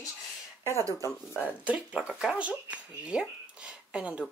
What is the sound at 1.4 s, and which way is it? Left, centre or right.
Speech, centre.